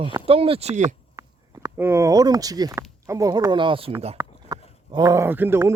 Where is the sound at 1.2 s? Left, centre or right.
Centre.